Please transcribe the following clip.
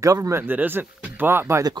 Government that isn't bought by the